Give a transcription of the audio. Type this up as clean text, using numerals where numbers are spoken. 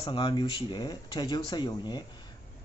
15မျိုးရှိတယ်။အထည်ချုပ်စက်ရုံရဲ့။